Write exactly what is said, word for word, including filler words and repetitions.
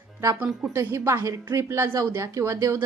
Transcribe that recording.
तर आपण कुठंही बाहेर ट्रिपला जाऊ द्या किंवा देव.